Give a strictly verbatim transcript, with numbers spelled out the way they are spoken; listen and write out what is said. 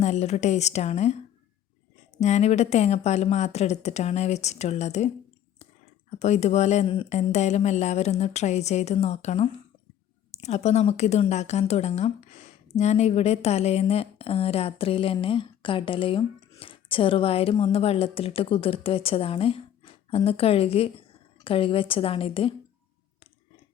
നല്ലൊരു ടേസ്റ്റാണ്. ഞാനിവിടെ തേങ്ങാപ്പാൽ മാത്രം എടുത്തിട്ടാണ് വെച്ചിട്ടുള്ളത്. അപ്പോൾ ഇതുപോലെ എന്തായാലും എല്ലാവരും ഒന്ന് ട്രൈ ചെയ്ത് നോക്കണം. അപ്പോൾ നമുക്കിത് ഉണ്ടാക്കാൻ തുടങ്ങാം. ഞാനിവിടെ തലേന്ന് രാത്രിയിൽ തന്നെ കടലയും ചെറുപയറും ഒന്ന് വെള്ളത്തിലിട്ട് കുതിർത്ത് വെച്ചതാണ്. ഒന്ന് കഴുകി കഴുകി വെച്ചതാണിത്.